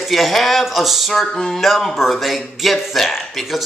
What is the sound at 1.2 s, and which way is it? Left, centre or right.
Speech, centre.